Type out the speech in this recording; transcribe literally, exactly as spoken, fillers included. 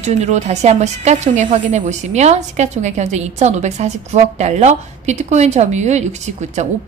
기준으로 다시 한번 시가총액 확인해 보시면 시가총액 현재 이천오백사십구억 달러, 비트코인 점유율 육십구 점 오.